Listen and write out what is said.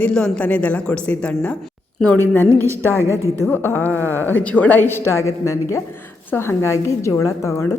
ಇಲ್ಲ ಅಂತಲೇ ಇದೆಲ್ಲ ಕೊಡಿಸಿದ್ದಣ್ಣ. ನೋಡಿ, ನನಗಿಷ್ಟ ಆಗೋದಿದು ಜೋಳ ಇಷ್ಟ ಆಗುತ್ತೆ ನನಗೆ. ಸೊ ಹಾಗಾಗಿ ಜೋಳ ತೊಗೊಂಡು.